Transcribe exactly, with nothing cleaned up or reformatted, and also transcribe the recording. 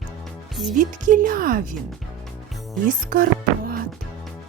Звідкіля він? Із Карпат.